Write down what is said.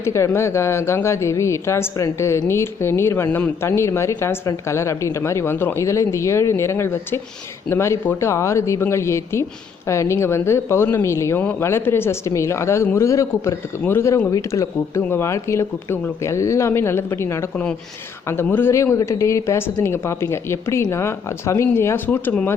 ஞாயிற்றுக்கிழமை கங்காதேவி டிரான்ஸ்பரண்ட்டு, நீர் வண்ணம், தண்ணீர் மாதிரி டிரான்ஸ்பரண்ட் கலர் அப்படின்ற மாதிரி வந்துடும். இதில் இந்த 7 நிறங்கள் வச்சு இந்த மாதிரி போட்டு 6 தீபங்கள் ஏற்றி நீங்கள் வந்து பௌர்ணமியிலையும் வளர்பிறை சஷ்டமியிலும், அதாவது முருகரை கூப்பிட்றதுக்கு, முருகரை உங்கள் வீட்டுக்குள்ளே கூப்பிட்டு உங்கள் வாழ்க்கையில் கூப்பிட்டு உங்களுக்கு எல்லாமே நல்லதுபடி நடக்கணும். அந்த முருகரே உங்ககிட்ட டெய்லி பேசுறது நீங்கள் பார்ப்பீங்க. எப்படின்னா அது சமிஞ்சையாக சூட்சமமாக.